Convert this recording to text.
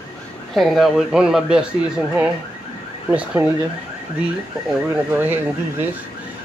Hanging out with one of my besties in here, Miss Quinita D, and we're gonna go ahead and do this.